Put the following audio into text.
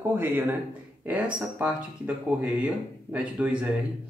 Correia, né? Essa parte aqui da correia, né, de 2R.